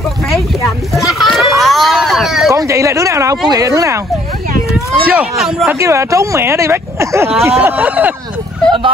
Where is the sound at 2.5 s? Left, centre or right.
Centre.